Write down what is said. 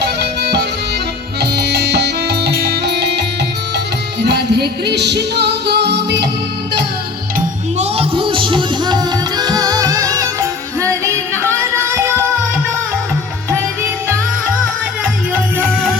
Radhe Krishna Govinda Madhusudan Hari Narayan Hari Narayan.